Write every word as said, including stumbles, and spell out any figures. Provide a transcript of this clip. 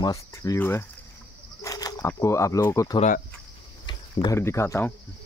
मस्त व्यू है। आपको आप लोगों को थोड़ा घर दिखाता हूँ।